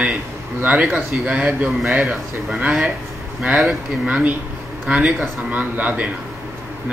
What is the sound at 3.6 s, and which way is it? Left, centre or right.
Speech, centre.